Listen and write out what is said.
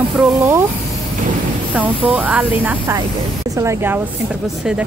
Pro Lô, então vou ali na Tiger. Isso é legal assim pra você.